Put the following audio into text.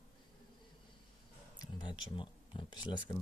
Бачимо, після.